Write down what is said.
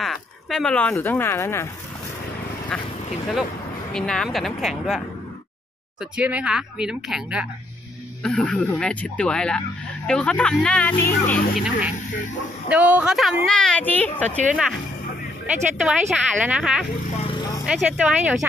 แม่มารอหนูตั้งนานแล้วนะ อ่ะกินซะลูกมีน้ำกับน้ำแข็งด้วย สดชื่นไหมคะมีน้ำแข็งด้วย แม่เช็ดตัวให้ละดูเขาทำหน้าดินี่กินน้ำแข็ง ดูเขาทำหน้าดิสดชื่นป่ะ แม่เช็ดตัวให้สะอาดแล้วนะคะ แม่เช็ดตัวให้หนูสะ